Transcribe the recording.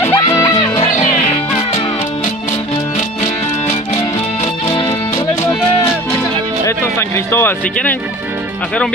Esto es San Cristóbal. Si quieren hacer un